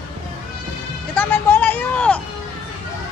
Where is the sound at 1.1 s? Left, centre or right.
Centre.